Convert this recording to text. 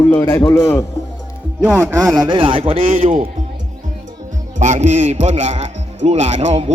เลยได้เท่าเลย ยอดอาจละได้หลายกว่านี้อยู่ บางที่เพิ่นละลูกหลานเฮา